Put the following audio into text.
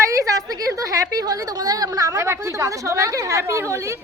আজকে কিন্তু হ্যাপি হোলি তোমাদের, মানে আমার পক্ষ থেকে তোমাদের সবাইকে হ্যাপি হোলি।